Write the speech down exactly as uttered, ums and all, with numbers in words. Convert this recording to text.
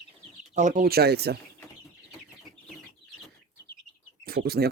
Але виходить. Фокус ніяк.